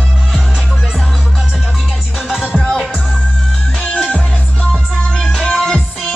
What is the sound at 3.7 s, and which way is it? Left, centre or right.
Music, left.